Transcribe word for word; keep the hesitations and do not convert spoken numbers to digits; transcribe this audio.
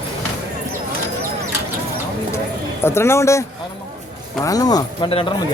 എത്ര എണ്ണം വേണ്ടേ? നാലെണ്ണമാ? വേണ്ട, രണ്ടെണ്ണം മതി.